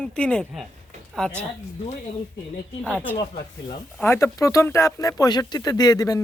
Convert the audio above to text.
তিনের। হ্যাঁ। আচ্ছা। 1, 2 এবং 3, এই তিনটা একটা লট রাখছিলাম। হয়তো প্রথমটা আপনি 65-তে দিয়ে দিবেন।